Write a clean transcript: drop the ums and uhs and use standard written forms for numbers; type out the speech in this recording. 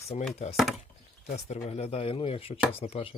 Самий тестер. Тестер виглядає, ну, якщо чесно, перший.